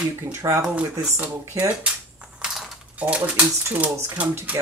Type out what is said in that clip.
You can travel with this little kit. All of these tools come together.